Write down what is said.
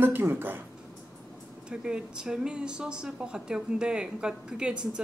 느낌일까요? 되게 재밌었을 것 같아요. 근데 그러니까 그게 진짜.